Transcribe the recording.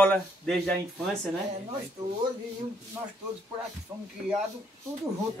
Desde a infância, né? É, nós todos, vivíamos, nós todos por aqui, fomos criados tudo junto.